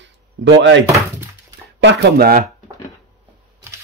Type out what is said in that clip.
But hey, back on there.